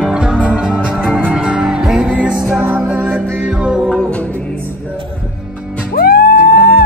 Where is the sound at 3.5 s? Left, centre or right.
Centre.